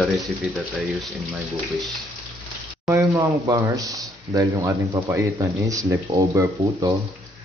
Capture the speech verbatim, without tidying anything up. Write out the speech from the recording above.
The recipe that I use in my bukis. Ngayon mga mukbangers, dahil yung ating papaitan is leftover po to.